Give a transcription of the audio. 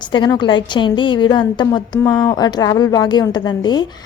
నచ్చితే కనుక ఒక లైక్ చేయండి. ఈ వీడియో అంతా మొత్తం ట్రావెల్ బాగే ఉంటుందండి.